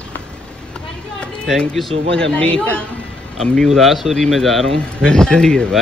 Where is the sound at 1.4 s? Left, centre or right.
Centre.